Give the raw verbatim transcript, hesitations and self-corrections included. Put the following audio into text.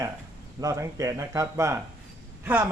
เราสังเกตนะครับว่า ถ้า